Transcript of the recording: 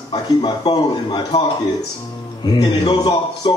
I keep my phone in my pockets, and it goes off so